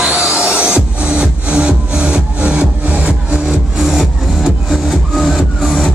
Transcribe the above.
(no speech)